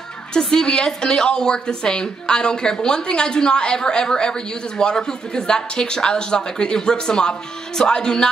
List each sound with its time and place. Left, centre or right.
0.3 s a woman's voice: centre